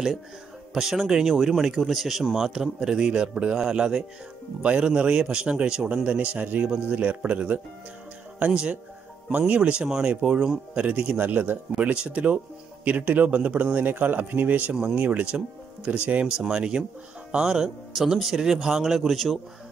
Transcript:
4, ഭക്ഷണം കഴിഞ്ഞ് 1 മണിക്കൂറിന് ശേഷം മാത്രം രതിയിൽ ഏർപ്പെടുക. അല്ലാതെ വയറ് നിറയെ ഭക്ഷണം കഴിച്ച ഉടൻ തന്നെ ശാരീരിക ബന്ധത്തിൽ ഏർപ്പെടരുത്. 5, മങ്ങിയ വെളിച്ചമാണ് എപ്പോഴും രതിക്ക് നല്ലത്. വെളിച്ചത്തിലോ ഇരുട്ടിലോ ബന്ധപ്പെടുന്നതിനേക്കാൾ അഭിനിവേശം മങ്ങിയ വെളിച്ചം തീർച്ചയായും സമ്മാനിക്കും. 6, സ്വന്തം ശരീരഭാഗങ്ങളെക്കുറിച്ചോ